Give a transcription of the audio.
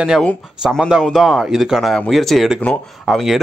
சமந்தாவும் தான் இதுக்கான முயற்சியை எடுக்கணும். அவங்க.